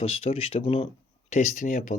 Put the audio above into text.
Kapasitör. İşte bunu testini yapalım.